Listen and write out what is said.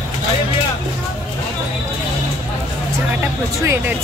চাটা প্রচুর এনার্জি।